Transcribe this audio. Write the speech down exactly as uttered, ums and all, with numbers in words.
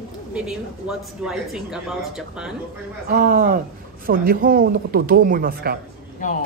Maybe what do I think about Japan? ああ、そう、日本のことをどう思いますか？